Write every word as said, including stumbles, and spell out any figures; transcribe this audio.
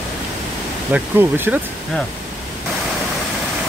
Lekker cool, wist je dat? Ja.